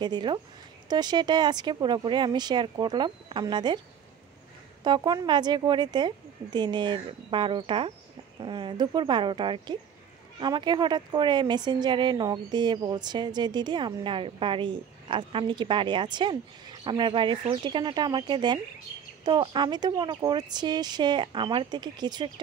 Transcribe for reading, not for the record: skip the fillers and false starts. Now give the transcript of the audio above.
দিল। তো সেটাই আজকে পুরোপুরি আমি শেয়ার করলাম আপনাদের। তখন বাজে ঘড়িতে দিনের 12টা, দুপুর 12টা আর কি। আমাকে হঠাৎ করে মেসেঞ্জারে নক দিয়ে বলছে যে, দিদি আপনার বাড়ি, আপনি কি বাড়ি আছেন? আপনার বাড়ির ফুল ঠিকানাটা আমাকে দেন। তো আমি তো মনে করছি সে আমার থেকে কিছু একটা।